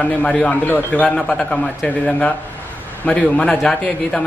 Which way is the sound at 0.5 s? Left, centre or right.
Left.